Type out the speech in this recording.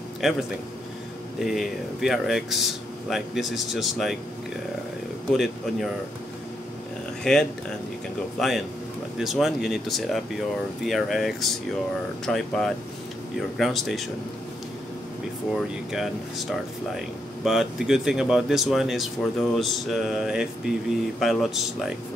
Everything. The VRX, like this is just like put it on your head and you can go flying. But this one, you need to set up your VRX, your tripod, your ground station before you can start flying. But the good thing about this one is for those FPV pilots, like for